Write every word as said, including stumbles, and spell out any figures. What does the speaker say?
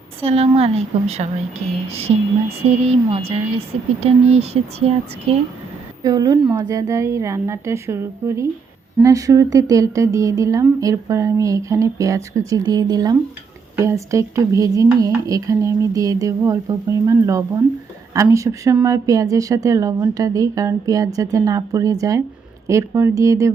আসসালামু আলাইকুম সবাইকে। শিং মাছের এই মজার রেসিপিটা নিয়ে এসেছি আজকে। চলুন মজাদার এই রান্নাটা শুরু করি। রান্নার শুরুতে তেলটা দিয়ে দিলাম। এরপর আমি এখানে পেঁয়াজ কুচি দিয়ে দিলাম। পেঁয়াজটা একটু ভেজে নিয়ে এখানে আমি দিয়ে দেব অল্প পরিমাণ লবণ। আমি সবসময় পেঁয়াজের সাথে লবণটা দিই, কারণ পেঁয়াজ যাতে না পুড়ে যায়। এরপর দিয়ে দেব।